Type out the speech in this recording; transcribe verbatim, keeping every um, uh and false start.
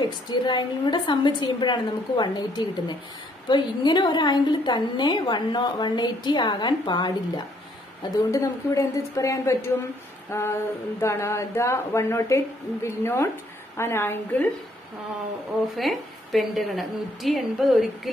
Exterior ആംഗിളും കൂടെ sum ചെയ്യുമ്പോഴാണ് നമുക്ക് വൺ എയ്റ്റി കിട്ടുന്നത്. അപ്പോൾ ഇങ്ങനെ ഒരു ആംഗിൾ തന്നെ one one eighty ആകാൻ പാടില്ല. അതുകൊണ്ട് നമുക്കിവിടെ എന്ത് പറയാൻ പറ്റും? എന്താണ്, the one nought eight will not an angle of a pentagon. നൂറ്റി എൺപത് ഒരിക്കലും.